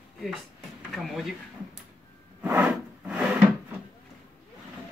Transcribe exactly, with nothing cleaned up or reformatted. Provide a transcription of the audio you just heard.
Есть комодик.